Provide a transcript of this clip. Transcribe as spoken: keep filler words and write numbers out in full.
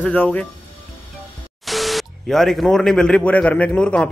जाओगे यार? इग्नोर नहीं मिल रही पूरे घर में, इग्नोर कहाँ?